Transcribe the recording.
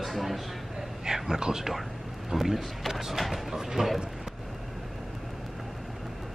Yeah, I'm gonna close the door.